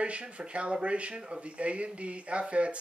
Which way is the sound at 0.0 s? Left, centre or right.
Right.